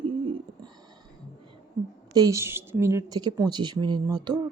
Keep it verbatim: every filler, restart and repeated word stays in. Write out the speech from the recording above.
তেইশ মিনিট থেকে পঁচিশ মিনিট মতো।